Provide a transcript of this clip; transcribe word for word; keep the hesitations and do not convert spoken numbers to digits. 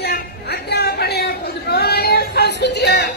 අධ්‍යාපනය, පොදු ප්‍රවාහනය, සංස්කෘතිය.